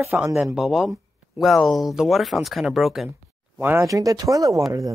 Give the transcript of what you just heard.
Fountain then, Bulbulb. Well, the water fountain's kind of broken. Why not drink the toilet water then?